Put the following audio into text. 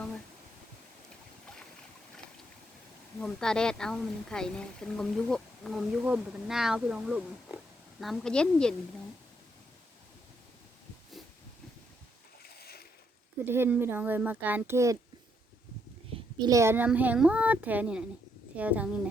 งมตาแดดเอามันยังไข่แน่เป็นงมอยู่โฮมมันหนาวพี่น้องหลุม น้ำก็เย็นเย็นพี่น้อง คือเห็นพี่น้องเลยมาการเขต ปีแล้วน้ำแห้งหมดแถวนี่นะนี่แถวทางนี้นะ